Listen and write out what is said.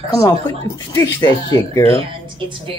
Come on, fix that shit, girl. And it's very